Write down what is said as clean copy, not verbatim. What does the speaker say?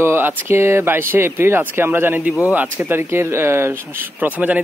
তো আজকে 22শে এপ্রিল, আজকে আমরা জানিয়ে দিব আজকে তারিখের প্রথমে জানিয়ে।